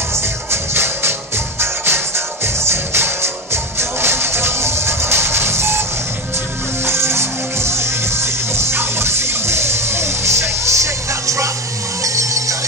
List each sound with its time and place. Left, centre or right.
0.1 s music: right
6.9 s music: right